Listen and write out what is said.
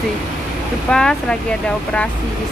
Itu pas lagi ada operasi di